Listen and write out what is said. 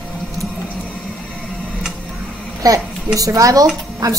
Okay, your survival. I'm